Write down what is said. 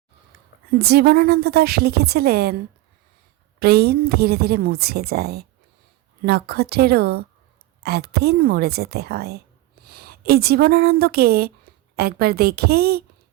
জীবনানন্দ দাশ লিখেছিলেন, প্রেম ধীরে ধীরে মুছে যায়, নক্ষত্রেরও একদিন মরে যেতে হয়। এই জীবনানন্দকে একবার দেখেই।